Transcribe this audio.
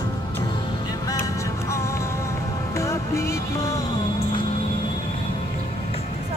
Imagine all the people.